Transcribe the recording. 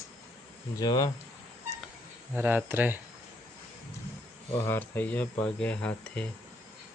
જો રાત્રે ઓહાર થઈ ગયો પગે હાથે.